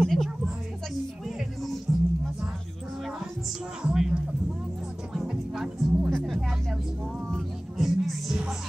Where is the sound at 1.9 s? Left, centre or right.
Right.